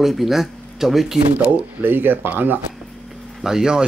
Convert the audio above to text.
裏邊咧就會見到你嘅版啦。嗱，而家我。